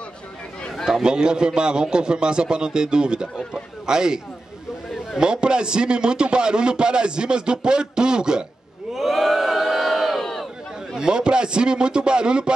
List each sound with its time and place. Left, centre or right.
1.0 s a man's voice: right
5.2 s a man's voice: right
8.9 s crowd: centre
11.0 s a man's voice: right